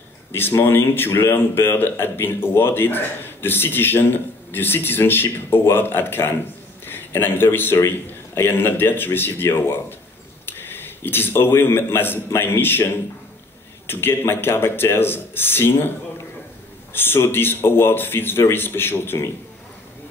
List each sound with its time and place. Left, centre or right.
0.3 s a man's voice: left
16.9 s a man's voice: left